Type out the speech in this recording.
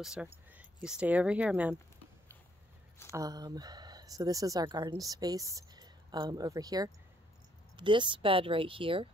Closer. You stay over here, ma'am. So this is our garden space over here. This bed right here.